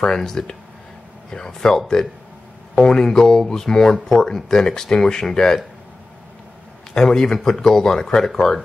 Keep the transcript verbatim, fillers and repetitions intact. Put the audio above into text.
Friends that, you know, felt that owning gold was more important than extinguishing debt, and would even put gold on a credit card.